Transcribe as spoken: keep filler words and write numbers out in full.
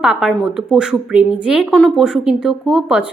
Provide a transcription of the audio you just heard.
পাপার মতো পশুপ্রেমী, যে কোনো পশু কিন্তু খুব পছন্দ।